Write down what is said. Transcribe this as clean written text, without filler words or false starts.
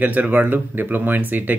Agriculture వాళ్ళు diploma in seed.